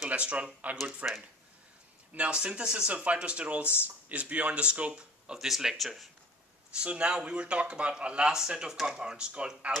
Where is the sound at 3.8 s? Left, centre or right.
Right; by 5.4 s centre.